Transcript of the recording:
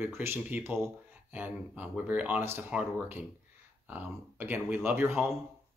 Good Christian people, and we're very honest and hardworking. Again, we love your home.